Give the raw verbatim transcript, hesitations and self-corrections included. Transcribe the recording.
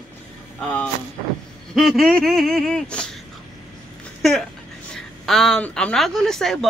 Um, um, I'm not gonna say